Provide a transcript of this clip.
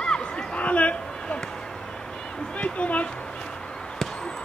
Is gevaarlijk. Kom. Is mee, Thomas.